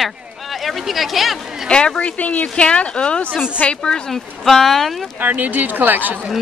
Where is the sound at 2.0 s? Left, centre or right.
Left.